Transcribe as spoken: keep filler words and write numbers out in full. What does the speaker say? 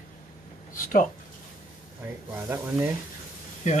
Stop. Right, right, that one there. Yeah.